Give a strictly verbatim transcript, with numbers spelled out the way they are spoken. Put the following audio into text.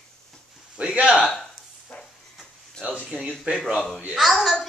What you got? Else you can't get the paper off of it yet. I'll help.